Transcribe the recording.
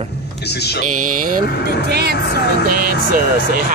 It's his show. And the dancer. The dancer. Say hi.